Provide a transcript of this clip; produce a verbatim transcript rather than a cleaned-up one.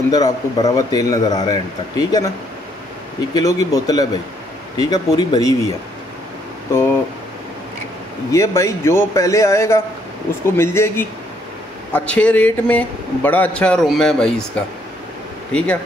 अंदर आपको भरा हुआ तेल नज़र आ रहा है एंड तक, ठीक है ना। एक किलो की बोतल है भाई, ठीक है, पूरी भरी हुई है। तो ये भाई जो पहले आएगा उसको मिल जाएगी अच्छे रेट में, बड़ा अच्छा अरोमा है भाई इसका, ठीक है।